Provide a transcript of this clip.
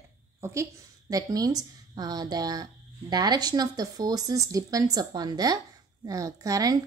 Okay, that means the direction of the forces depends upon the current.